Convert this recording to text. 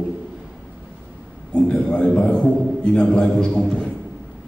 Unterlaibachu i na Bleiburškom polju.